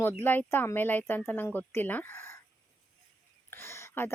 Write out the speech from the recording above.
ಮೊದಲಾಯ್ತಾ ಆಮೇಲೆ ಆಯ್ತಾ ಅಂತ ನಂಗೆ ಗೊತ್ತಿಲ್ಲ. ಅದು.